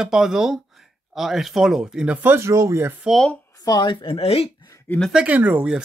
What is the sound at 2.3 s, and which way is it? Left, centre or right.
Speech, right.